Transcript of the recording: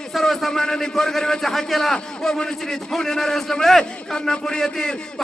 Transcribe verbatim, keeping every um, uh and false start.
सर्वसामान्यांनी गोरगरिबाच्या हाकेला व मनुष्याने धावून येणारे असल्यामुळे कान्हापूर येथील.